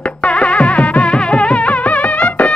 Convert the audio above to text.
(no speech)